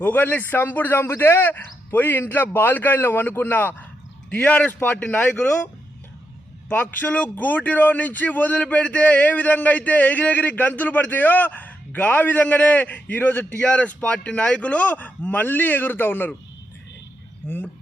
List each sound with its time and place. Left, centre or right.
0.0 s a man's voice: left
6.7 s speech: left
17.4 s speech: left